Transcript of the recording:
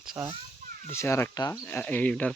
আচ্ছা, দিছে আর একটা এইটার।